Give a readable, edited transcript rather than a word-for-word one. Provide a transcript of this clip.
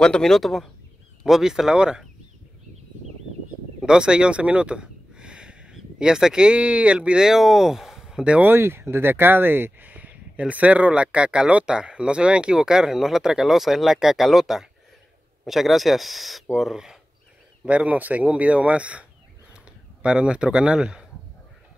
¿Cuántos minutos vos? ¿Vos viste la hora? 12 y 11 minutos. Y hasta aquí el video de hoy, desde acá de el cerro La Cacalota. No se van a equivocar, no es la Trakalosa, es la Cacalota. Muchas gracias por vernos en un video más para nuestro canal.